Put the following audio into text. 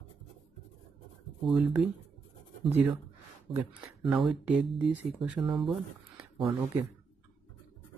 will be 0. Okay, now we take this equation number 1. Okay.